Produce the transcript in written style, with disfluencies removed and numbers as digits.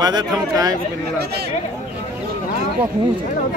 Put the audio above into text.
थम काहे को।